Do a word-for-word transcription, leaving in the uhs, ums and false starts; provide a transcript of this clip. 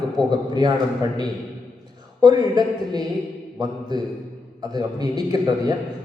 போக பிரயாணம் பண்ணி ஒரு இடத்திலே வந்து அது அப்படி நிற்கின்றது.